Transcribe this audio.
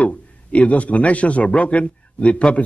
If those connections are broken, the puppets